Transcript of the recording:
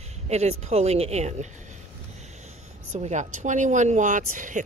It is pulling in. So we got 21 watts.